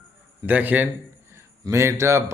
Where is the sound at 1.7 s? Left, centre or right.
Right.